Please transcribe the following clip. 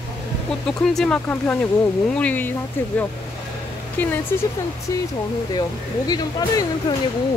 꽃도 큼지막한 편이고 몽우리 상태고요. 키는 70cm 전후돼요. 목이 좀 빠져있는 편이고.